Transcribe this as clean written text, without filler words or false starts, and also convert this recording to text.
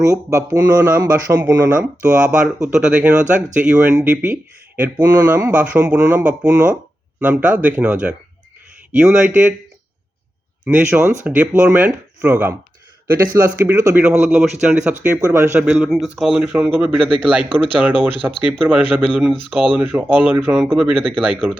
রূপ বা পূর্ণ নাম বা সম্পূর্ণ নাম। তো আবার উত্তরটা দেখে নেওয়া যাক যে ইউএনডিপি এর পূর্ণ নাম বা সম্পূর্ণ নাম বা পূর্ণ নামটা দেখে নেওয়া যাক, United Nations development programme. তো এটা ছিল আজকে ভিডিও। তো ভিডিও ভালো লাগলে অবশ্যই চ্যানেলটি সাবস্ক্রাইব করে পাশে bell button call notification করবে, ভিডিওতে লাইক করবে, চ্যানেলটা অবশ্যই সাবস্ক্রাইব করে পাশে bell button all notification করবে, ভিডিওতে লাইক করবে।